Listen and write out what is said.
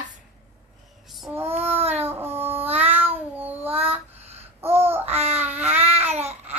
Qul huwallahu ahad.